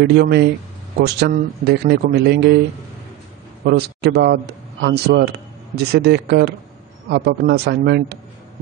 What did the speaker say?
Video में question देखने को मिलेंगे और उसके बाद आंसर, जिसे देखकर आप अपना असाइनमेंट।